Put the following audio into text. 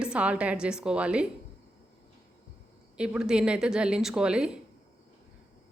Salt add చేసుకోవాలి. ఇప్పుడు దీన్ని అయితే జల్లించుకోవాలి.